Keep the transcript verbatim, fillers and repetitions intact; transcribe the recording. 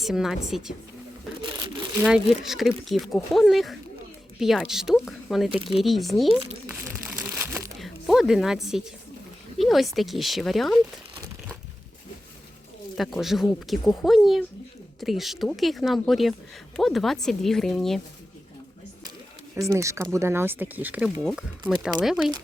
сімнадцять. Набір шкребків кухонних п'ять штук, вони такі різні, по одинадцять. І ось такий ще варіант. Також губки кухонні, три штуки їх в наборі по двадцять дві гривні. Знижка буде на ось такий шкребок металевий.